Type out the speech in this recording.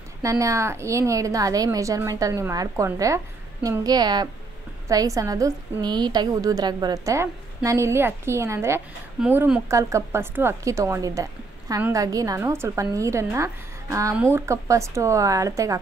ನಾನು ಏನು ಹೇಳಿದ್ನೋ ಅದೇ ಮೆಜರ್ಮೆಂಟಲ್ಲಿ ನೀವು ಮಾಡಿಕೊಂಡ್ರೆ ನಿಮಗೆ ರೈಸ್ ಅನ್ನೋದು ನೀಟಾಗಿ ಉದುದ್ರಾಗಿ ಬರುತ್ತೆ. ನಾನಿಲ್ಲಿ ಅಕ್ಕಿ ಏನಂದರೆ 3.75 ಕಪ್ಪಷ್ಟು ಅಕ್ಕಿ ತೊಗೊಂಡಿದ್ದೆ. ಹಾಗಾಗಿ ನಾನು ಸ್ವಲ್ಪ ನೀರನ್ನು 3 ಕಪ್ಪಷ್ಟು ಅಳತೆಗೆ.